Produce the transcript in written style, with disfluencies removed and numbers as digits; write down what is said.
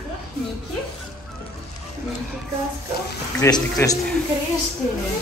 Nichi. Nichi casca. Crește, crește. Crește.